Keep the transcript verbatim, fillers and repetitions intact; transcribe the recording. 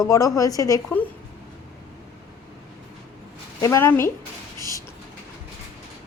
বড় হয়েছে দেখুন। এবার আমি।